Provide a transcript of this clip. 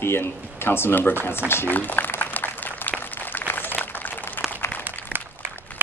And Councilmember Kansen Chu.